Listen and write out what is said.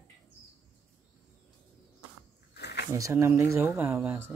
Để sang năm đánh dấu vào và sẽ.